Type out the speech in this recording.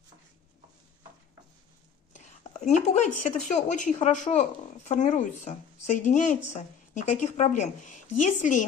Не пугайтесь, это все очень хорошо формируется, соединяется, никаких проблем. Если